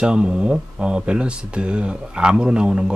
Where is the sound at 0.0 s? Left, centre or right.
Centre.